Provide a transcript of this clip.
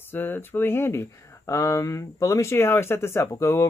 It's really handy. But let me show you how I set this up. We'll go